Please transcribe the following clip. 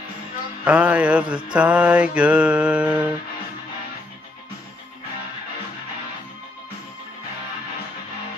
Eye of the tiger.